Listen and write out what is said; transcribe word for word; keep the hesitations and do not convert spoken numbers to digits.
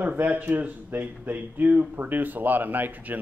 Vetches, they, they do produce a lot of nitrogen.